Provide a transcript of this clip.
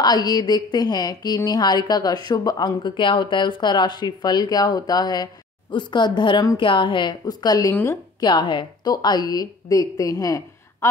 आइए देखते हैं कि निहारिका का शुभ अंक क्या होता है, उसका राशिफल क्या होता है, उसका धर्म क्या है, उसका लिंग क्या है। तो आइए देखते हैं।